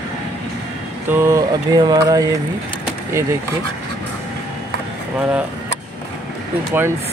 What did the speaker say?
तो अभी हमारा ये भी, ये देखिए हमारा 2.